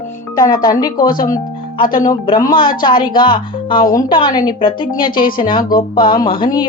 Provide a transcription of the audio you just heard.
తన తండ్రి కోసం అతను బ్రహ్మచారిగా ఉంటానని ప్రతిజ్ఞ చేసిన గొప్ప మహనీయుడు.